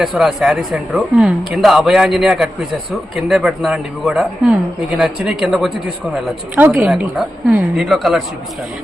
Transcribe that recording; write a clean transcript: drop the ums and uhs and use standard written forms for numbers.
Venkateswara sari centre కింద Abhayanjaneya cut pieces కిందే పెడుతున్నానండి. ఇవి కూడా మీకు నచ్చిన కిందకు వచ్చి తీసుకొని వెళ్ళొచ్చు. ఓకే అండి. లేకుండా. దీంట్లో కలర్స్ చూపిస్తాను.